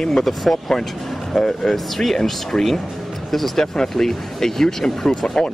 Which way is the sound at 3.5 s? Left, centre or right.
Left.